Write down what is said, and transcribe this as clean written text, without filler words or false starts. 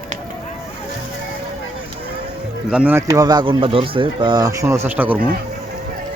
জানি না কিভাবে আগুনটা ধরছে, তা শোনার চেষ্টা করবো।